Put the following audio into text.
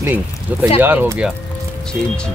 जो तैयार हो गया 6 इंची।